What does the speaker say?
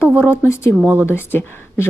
Поворотності молодості.